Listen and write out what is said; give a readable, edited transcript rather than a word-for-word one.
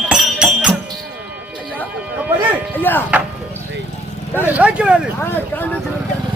ஐயா.